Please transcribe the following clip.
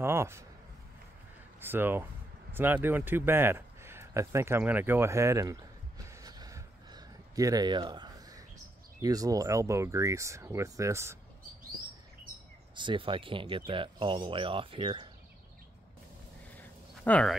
Off. So it's not doing too bad. I think I'm gonna go ahead and get a use a little elbow grease with this. See if I can't get that all the way off here. All right.